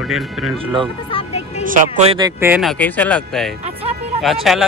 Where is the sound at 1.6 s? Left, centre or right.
Right.